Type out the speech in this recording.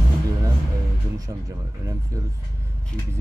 Bir dönem Durmuş amcamı önemsiyoruz. Çünkü bizim